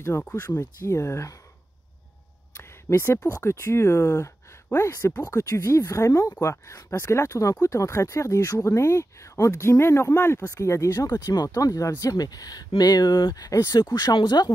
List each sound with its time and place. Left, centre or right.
0.1 s speech: left
2.5 s a sound: left
3.3 s speech: left
13.9 s speech: left